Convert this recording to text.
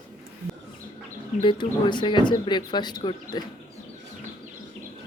বেটু বসে গেছে ব্রেকফাস্ট করতে।